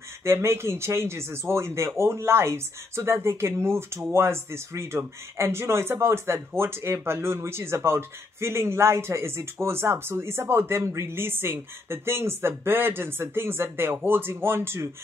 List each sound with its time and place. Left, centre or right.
0.2 s speech: right